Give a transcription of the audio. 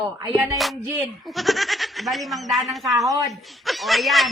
Ayan na yung gin. Diba 500 ang sahod? O, ayan.